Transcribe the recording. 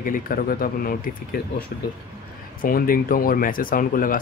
Click करोगे तो आप नोटिफिकेशन दोस्तों फ़ोन रिंगटोन और मैसेज साउंड को लगा।